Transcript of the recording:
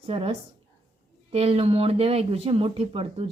સરસ તેલનું મોણ દેવાઈ ગયું છે, મુઠ્ઠી પડતું.